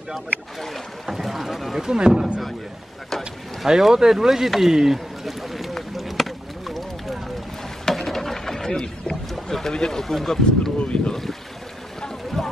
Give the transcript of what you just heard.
Dokumentace bude. A jo, to je důležitý. Chcete vidět okounka pstruhovýho?